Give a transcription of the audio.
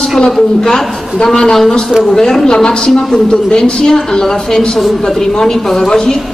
Escola.cat demana al nostre govern la màxima contundència en la defensa d'un patrimoni pedagògic.